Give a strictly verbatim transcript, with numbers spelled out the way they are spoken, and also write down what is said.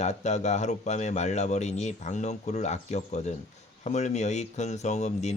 났다가 하룻밤에 말라버린 이 박넝쿨을 아꼈거든 하물며 이 큰 성읍.